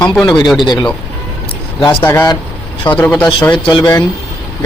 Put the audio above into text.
সম্পূর্ণ ভিডিওটি দেখলো। রাস্তাঘাট সতর্কতার সহিত চলবেন।